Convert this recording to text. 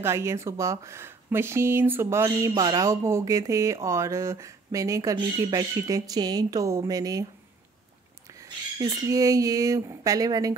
लगाई है सुबह मशीन, सुबह नहीं 12 हो गए थे और मैंने करनी थी बेडशीटें चेंज, तो मैंने इसलिए ये पहले मैंने।